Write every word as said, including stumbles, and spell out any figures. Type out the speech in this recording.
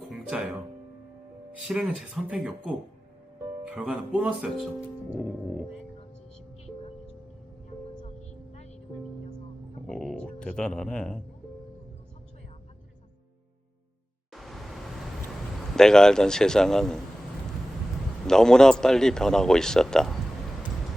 공짜예요. 실행은 제 선택이었고 결과는 보너스였죠. 오, 왜 그런지 쉽게 요약해줄게. 양문석이 딸 이름을 빌려서 오, 대단하네. 그 돈으로 서초에 아파트를 샀어. 내가 알던 세상은 너무나 빨리 변하고 있었다.